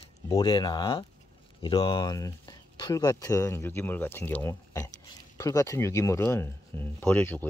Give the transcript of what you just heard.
모래나 이런 풀 같은 유기물 같은 경우, 풀 같은 유기물은 버려주고요.